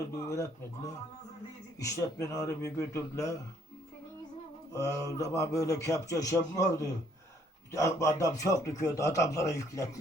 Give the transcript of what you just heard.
Öğretmediler. İşletmenin arabaya götürdüler. O zaman böyle kepçe şem vardı. Adam çoktu köyde, adamlara yüklettiler.